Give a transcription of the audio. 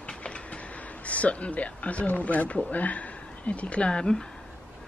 Sådan der. Og så håber jeg på, at de klarer den.